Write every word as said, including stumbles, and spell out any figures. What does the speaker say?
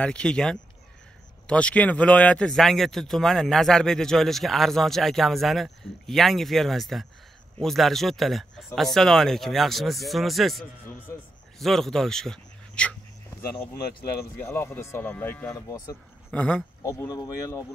Kelgan Toshkent viloyati Zangiota tumani Nazarbekda joylashgan arzonchi akamizni yangi fermasida. O'zlari shu yerdalar. Assalomu alaykum. Yaxshimisiz, tuzukmisiz? Zo'r, Xudoga shukr. Bizning obunachilarimizga alohida salom, layklarni bosib, Aha. obuna bo'lmaganlar obuna.